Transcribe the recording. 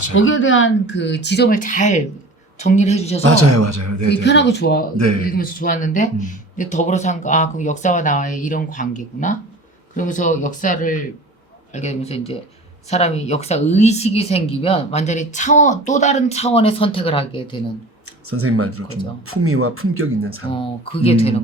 거기에 대한 그 지점을 잘 정리를 해주셔서 맞아요, 맞아요. 네, 되게 편하고 좋아 읽으면서 좋았는데 근데 더불어서 아, 그럼 역사와 나와의 이런 관계구나. 그러면서 역사를 알게 되면서 이제 사람이 역사 의식이 생기면 완전히 차원 또 다른 차원의 선택을 하게 되는 선생님 말대로 좀 그죠. 품위와 품격 있는 삶. 그게 되는.